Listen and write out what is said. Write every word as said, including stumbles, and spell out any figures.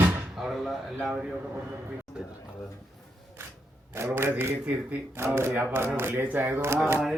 അവിടെയുള്ള എല്ലാവരെയും ഒക്കെ കൊണ്ടുനിർത്തി ഞങ്ങളിവിടെ സ്വീകരിച്ചിരുത്തി. ഞാൻ പറഞ്ഞു, വെള്ളിയാഴ്ച ആയതുകൊണ്ട്.